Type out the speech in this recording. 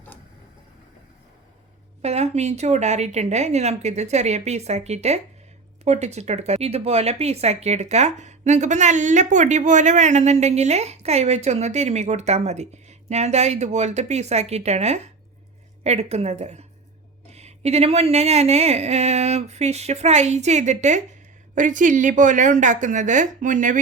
അപ്പോൾ അതാ മീൻ ചൂടാറിയിട്ടുണ്ട്. ഇനി നമുക്കിത് ചെറിയ പീസാക്കിയിട്ട് പൊട്ടിച്ചിട്ടെടുക്കാം. ഇതുപോലെ പീസാക്കി എടുക്കാം. നിങ്ങൾക്കിപ്പോൾ നല്ല പൊടി പോലെ വേണമെന്നുണ്ടെങ്കിൽ കൈവച്ചൊന്ന് തിരുമ്മി കൊടുത്താൽ മതി. ഞാൻ ഇതാ ഇതുപോലത്തെ പീസാക്കിയിട്ടാണ് എടുക്കുന്നത്. ഇതിന് മുന്നേ ഞാൻ ഫിഷ് ഫ്രൈ ചെയ്തിട്ട് ഒരു ചില്ലി പോലെ ഉണ്ടാക്കുന്നത് മുന്നേ.